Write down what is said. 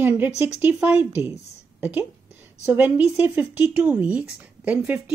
365 days. Okay. So when we say 52 weeks, then 50.